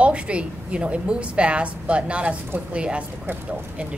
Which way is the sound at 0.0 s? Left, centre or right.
Centre.